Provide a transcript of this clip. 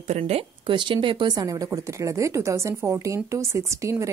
പേപ്പറിന്റെ question papers ആണ് ഇവിടെ കൊടുത്തിട്ടുള്ളത്. 2014 to 16 വരെ.